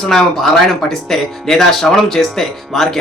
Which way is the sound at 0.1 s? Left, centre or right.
Centre.